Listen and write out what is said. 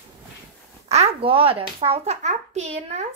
Agora, falta apenas